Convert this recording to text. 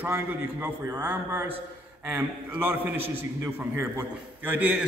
Triangle, you can go for your arm bars. A lot of finishes you can do from here, but the idea is